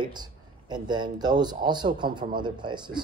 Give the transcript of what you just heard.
And then those also come from other places.